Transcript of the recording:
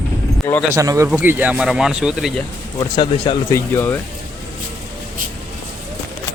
Location ઉપર પૂકી ગયા, અમારા માણસો ઉતરી ગયા. વરસાદ ચાલુ થઈ ગયો હવે.